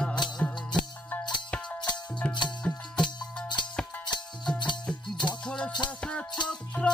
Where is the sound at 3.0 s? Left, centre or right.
Left.